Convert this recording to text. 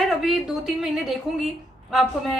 अभी 2-3 महीने देखूंगी, आपको मैं।